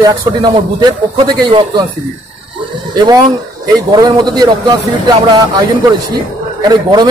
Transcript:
61 নম্বর বুথের পক্ষ থেকে এই রক্তদান শিবির এবং এই গরমের মধ্যে দিয়ে রক্তদান শিবিরটা আমরা আয়োজন করেছি। কারণ এই গরমে।